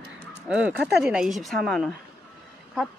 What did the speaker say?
카타리나 24만원.